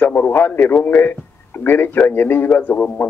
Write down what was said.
Mu ruhande rumwe rwerekeranye n'ibibazo.